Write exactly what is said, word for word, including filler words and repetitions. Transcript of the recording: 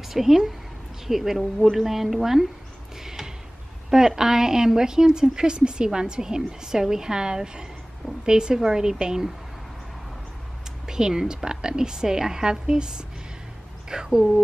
For him, cute little woodland one. But I am working on some Christmassy ones for him. So we have, these have already been pinned, but let me see. I have this cool